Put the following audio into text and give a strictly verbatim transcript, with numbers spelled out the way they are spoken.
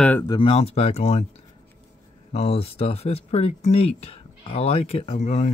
The, the mounts back on. All this stuff. It's pretty neat. I like it. I'm gonna